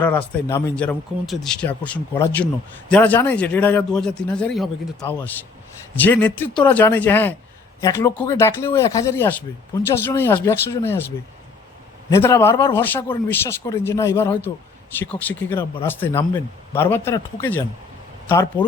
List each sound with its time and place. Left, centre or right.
0.0 s speech: centre
12.1 s speech: centre